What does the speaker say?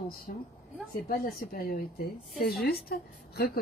Attention, c'est pas de la supériorité, c'est juste reconnaître.